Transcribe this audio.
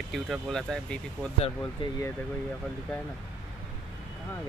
Twitter बोला था BP Poddar बोल के, ये देखो ये यहाँ पर लिखा है ना, कहाँ।